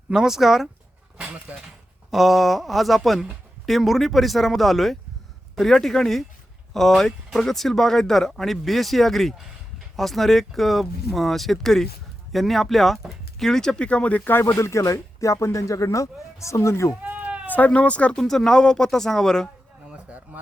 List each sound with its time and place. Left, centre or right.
0.1 s speech: centre
1.5 s speech: right
2.0 s speech: centre; by 14.2 s left
14.3 s speech: left
17.0 s sheep: right
17.5 s speech: left
18.2 s speech: centre